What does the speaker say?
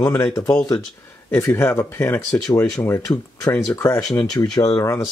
Eliminate the voltage if you have a panic situation where two trains are crashing into each other, they're on the